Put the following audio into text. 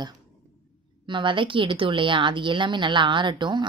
நம்ம வதக்கி எடுத்தோம் இல்லையா, அது எல்லாமே நல்லா ஆறட்டும்.